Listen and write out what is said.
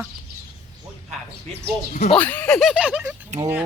โอ้ยผ่าของปิดวง โอ้